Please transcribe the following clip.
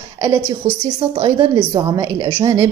التي خصصت أيضا للزعماء الأجانب.